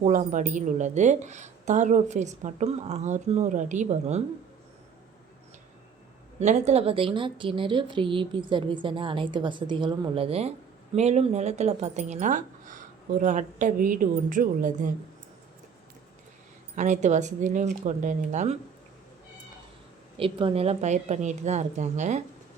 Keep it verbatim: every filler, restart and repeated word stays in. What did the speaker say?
பூலாம்பாடியில் உள்ளது. தார் road face மட்டும் அறுநூறு அடி வரும். நிலத்தில் பார்த்தீங்கன்னா கிணறு, free EB service என அனைத்து வசதிகளும் உள்ளது. மேலும் நிலத்தில் பார்த்தீங்கன்னா ஒரு அட்டை வீடு ஒன்று உள்ளது. அனைத்து வசதிகளையும் கொண்ட நிலம். இப்போ நிலம் பயிர் பண்ணிட்டு தான் இருக்காங்க.